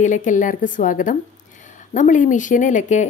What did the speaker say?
ലേക്ക് എല്ലാവർക്കും സ്വാഗതം. നമ്മൾ ഈ മെഷീനിലൊക്കെ